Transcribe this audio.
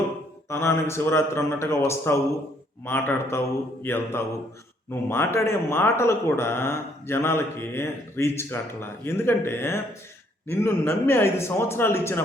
తనానికి శివరాత్రి అన్నట్టుగా వస్తావు, మాట్లాడతావు, వెళ్తావు. నువ్వు మాట్లాడే మాటలు కూడా జనాలకి రీచ్ కావట్లా. ఎందుకంటే నిన్ను నమ్మి 5 సంవత్సరాలు ఇచ్చిన.